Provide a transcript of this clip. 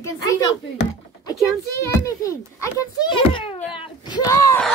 I can see nothing. I can't see anything. I can see anything.